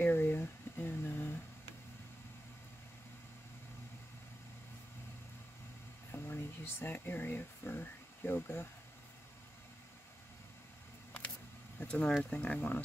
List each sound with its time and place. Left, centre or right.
0.0 s a sound: left
6.1 s speech: left
11.8 s speech: centre